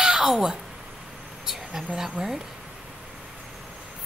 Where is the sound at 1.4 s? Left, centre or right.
Centre.